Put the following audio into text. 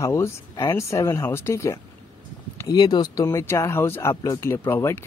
House and 7 house, ठीक है। ये दोस्तों मैं 4 हाउस आप लोगों के लिए प्रोवाइड।